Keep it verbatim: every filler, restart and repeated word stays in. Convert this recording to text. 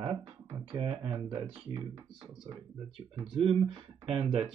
Okay, and that you, so sorry, that you unzoom and that.